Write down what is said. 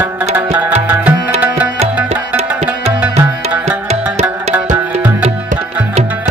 (no speech)